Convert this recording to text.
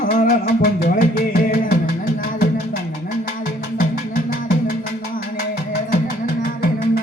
பொஞ்சோலைக்கு. நன்னாதீனம் தன்ன நன்னாதீனம் தன்ன நன்னாதீனம் தன்னானே தன்ன நன்னாதீனம்.